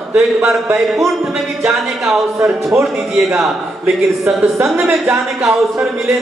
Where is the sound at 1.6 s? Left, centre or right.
Centre.